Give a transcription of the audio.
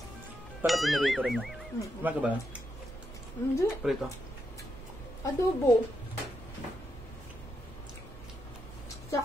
Pala pinirito rin, no? Kumain ka ba? Hindi. Prito. Adobo.